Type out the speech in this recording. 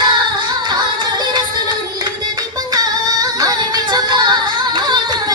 കാജൊളി റസൂലൂരിൽ ഉദവി പങ്കാ.